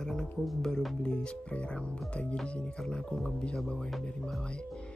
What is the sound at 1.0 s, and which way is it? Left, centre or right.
Speech, centre.